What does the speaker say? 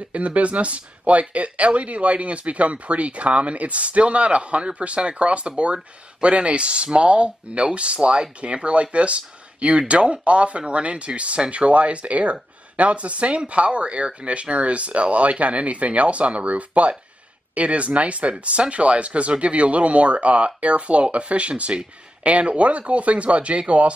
In the business, like LED lighting has become pretty common. It's still not 100% across the board, but in a small, no-slide camper like this, you don't often run into centralized air. Now, it's the same power air conditioner as like on anything else on the roof, but it is nice that it's centralized because it'll give you a little more airflow efficiency. And one of the cool things about Jayco also